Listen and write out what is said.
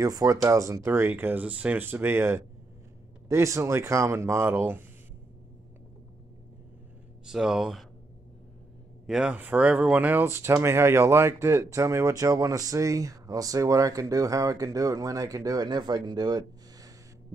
4003 because it seems to be a decently common model. So, yeah, for everyone else, tell me how y'all liked it. Tell me what y'all want to see. I'll see what I can do, how I can do it, and when I can do it, and if I can do it.